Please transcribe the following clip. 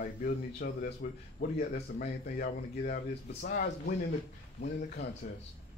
Like building each other. That's what do you? That's the main thing y'all want to get out of this. Besides winning the contest.